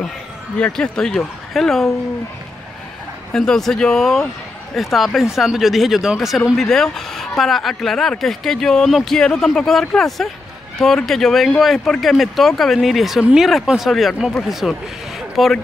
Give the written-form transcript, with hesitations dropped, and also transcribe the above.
Y aquí estoy yo. Hello. Entonces yo estaba pensando, yo dije, yo tengo que hacer un video para aclarar que es que yo no quiero tampoco dar clases, porque yo vengo es porque me toca venir y eso es mi responsabilidad como profesor. Porque